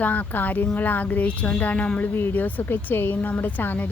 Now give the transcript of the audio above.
കാര്യങ്ങൾ ആഗ്രഹിച്ചുകൊണ്ടാണ് നമ്മൾ വീഡിയോസൊക്കെ ചെയ്യുന്നത് നമ്മുടെ ചാനലിൽ.